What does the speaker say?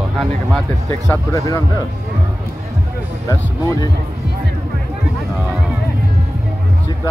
ຮ້ານນີ້ກໍມາແຕ່ເທັກຊັສພຸ້ນເດີພີ່ນ້ອງເດີ Best Smoothie.